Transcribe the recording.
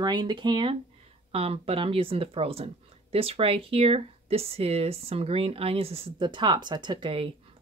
Drain the can, but I'm using the frozen. This right here, this is some green onions. This is the tops. I took a